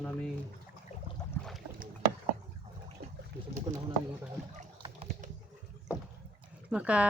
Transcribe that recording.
Namin, susubukan na ho namin maka Maka.